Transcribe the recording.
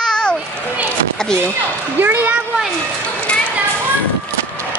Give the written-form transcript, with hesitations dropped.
Of you. You already have one.